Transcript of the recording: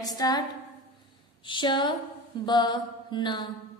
Start. Sh, B, N.